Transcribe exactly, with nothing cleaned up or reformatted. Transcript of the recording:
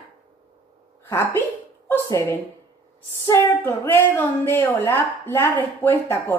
Happy o seven. Circle, redondeo la, la respuesta correcta.